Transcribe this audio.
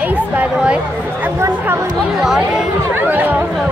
By the way, I'm going to probably be vlogging for the whole.